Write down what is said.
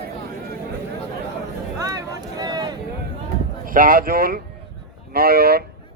Shahajul, Nayan.